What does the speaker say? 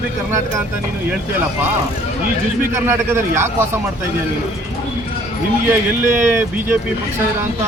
ಕರ್ನಾಟಕ ಅಂತ ನೀನು ಹೇಳ್ತೀಯಲ್ಲಪ್ಪ, ಈ ಜುಜ್ಬಿ ಕರ್ನಾಟಕದಲ್ಲಿ ಯಾಕೆ ವಾಸ ಮಾಡ್ತಾ ಇದೀಯ ನೀನು? ನಿಮಗೆ ಎಲ್ಲೇ ಬಿಜೆಪಿ ಪಕ್ಷ ಇರೋಂಥ.